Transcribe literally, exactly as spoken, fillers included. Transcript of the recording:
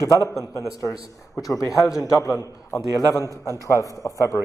Development Ministers, which will be held in Dublin on the eleventh and twelfth of February.